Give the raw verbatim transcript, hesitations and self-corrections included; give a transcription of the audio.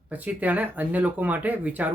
પછી તેણે અન્ય લોકો માટે વિચારવું.